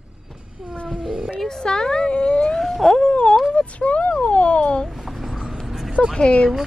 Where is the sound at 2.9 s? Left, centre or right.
Left.